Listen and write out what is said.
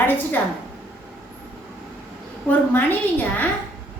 அடிச்சிட்டாங்க. ஒரு மனைவிங்க.